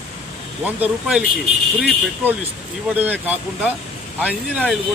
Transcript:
100 రూపాయలకి free petrol ఇవ్వడమే కాకుండా ఆ ఇంజిన్ ఆయిల్ కూడా.